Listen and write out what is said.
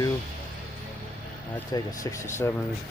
I take a 67-inch